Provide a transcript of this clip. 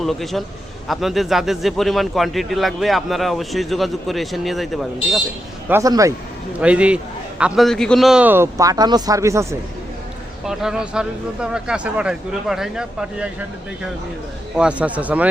Location. আপনাদের যাদের যে পরিমাণ কোয়ান্টিটি লাগবে আপনারা অবশ্যই যোগাযোগ করে এসে নিয়ে যাইতে পারবেন, ঠিক আছে? তো হাসান ভাই, এই যে আপনাদের কি কোনো পাঠানো সার্ভিস আছে? পাঠানো সার্ভিস বলতে আমরা কাছে পাঠাই, দূরে পাঠাই না। পাঠিয়ে এখানে দেখে নিয়ে যায়। ও আচ্ছা আচ্ছা আচ্ছা, মানে।